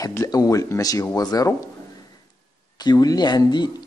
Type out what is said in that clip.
الحد الأول ماشي هو zéro، كيولي عندي.